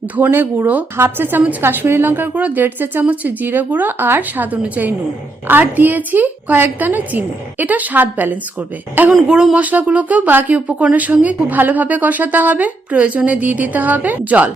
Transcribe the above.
ধনে গুঁড়ো, হাফ চা চামচ কাশ্মীরি লঙ্কার গুঁড়ো, 1.5 চা চামচ জিরে গুঁড়ো আর স্বাদ অনুযায়ী নুন। আর দিয়েছি কয়েক দানা চিনি, এটা স্বাদ ব্যালেন্স করবে। এখন গুঁড়ো মশলাগুলোকেও বাকি উপকরণের সঙ্গে খুব ভালোভাবে কষাতে হবে। প্রয়োজনে দিয়ে দিতে হবে জল।